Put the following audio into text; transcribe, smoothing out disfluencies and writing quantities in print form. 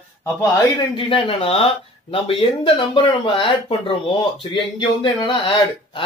அப்போ ஐடென்டிட்டினா என்னன்னா நம்ம எந்த நம்பரை நம்ம ஆட் பண்றோமோ, சரியா? இங்க வந்து என்னன்னா ஆட்.